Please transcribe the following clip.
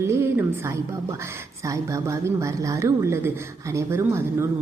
நம் சாய்பாபா. சாய்பாபாவின் வரலாறு உள்ளது. அனைவரும் அதனுள்.